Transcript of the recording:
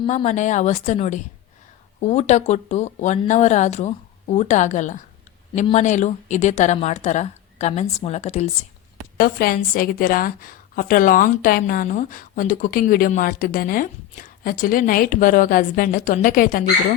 ನಮ್ಮ ಮನೆಯ ಅವಸ್ಥೆ ನೋಡಿ, ಊಟ ಕೊಟ್ಟು 1 ಅವರ್ ಆದರೂ ಊಟ ಆಗಲ್ಲ. ನಿಮ್ಮ ಮನೆಯಲ್ಲೂ ಇದೇ ಥರ ಮಾಡ್ತಾರಾ? ಕಮೆಂಟ್ಸ್ ಮೂಲಕ ತಿಳಿಸಿ. ಹಲೋ ಫ್ರೆಂಡ್ಸ್, ಹೇಗಿದ್ದೀರಾ? After long time ನಾನು ಒಂದು ಕುಕ್ಕಿಂಗ್ ವಿಡಿಯೋ ಮಾಡ್ತಿದ್ದೇನೆ. ಆ್ಯಕ್ಚುಲಿ ನೈಟ್ ಬರುವಾಗ ಹಸ್ಬೆಂಡ್ ತೊಂಡೆಕಾಯಿ ತಂದಿದ್ರು.